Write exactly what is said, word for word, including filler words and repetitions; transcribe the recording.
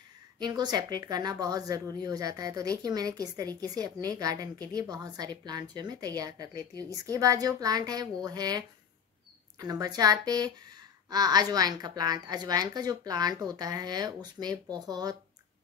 इनको सेपरेट करना बहुत ज़रूरी हो जाता है। तो देखिए मैंने किस तरीके से अपने गार्डन के लिए बहुत सारे प्लांट जो है मैं तैयार कर लेती हूँ। इसके बाद जो प्लांट है वो है नंबर चार पे अजवाइन का प्लांट। अजवाइन का जो प्लांट होता है उसमें बहुत